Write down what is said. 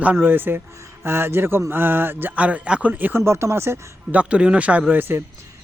রয়েছে, যেরকম আর এখন এখন বর্তমান আছে ডক্টর ইউনূস সাহেব রয়েছে।